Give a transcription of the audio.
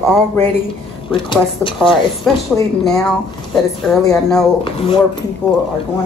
Already request the car, especially now that it's early. I know more people are going.